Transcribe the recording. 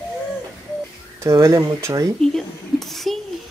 ¿Te duele mucho ahí? Y yo, sí.